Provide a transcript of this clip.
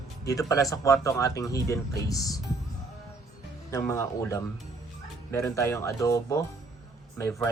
Dito pala sa kwarto ang ating hidden place ng mga ulam. Meron tayong adobo, may fried.